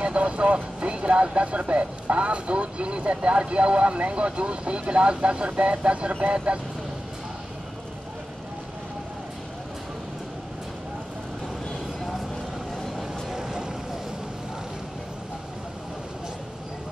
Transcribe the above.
दोस्तों, 3 गिलास 10 रुपए। आम दूध चीनी से तैयार किया हुआ मैंगो जूस 3 गिलास 10 रुपए, 10 रुपए, 10।